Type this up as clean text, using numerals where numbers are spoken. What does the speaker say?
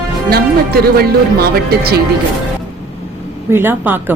நம்ம திருவள்ளூர் மாவட்ட செய்திகள். விழாப்பாக்கம்.